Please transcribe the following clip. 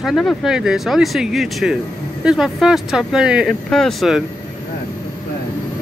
I never played this, I only see YouTube. This is my first time playing it in person.